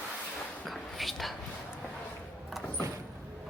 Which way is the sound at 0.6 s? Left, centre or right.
Centre.